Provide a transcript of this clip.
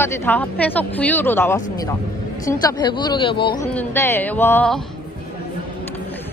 까지 다 합해서 9유로 나왔습니다. 진짜 배부르게 먹었는데 와.